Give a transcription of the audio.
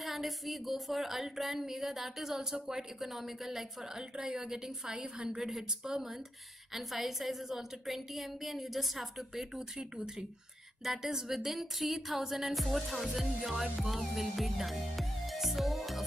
Hand, if we go for Ultra and Mega, that is also quite economical. Like for Ultra, you are getting 500 hits per month and file size is also 20 MB, and you just have to pay 2323. That is within 3000 and 4000 your work will be done. So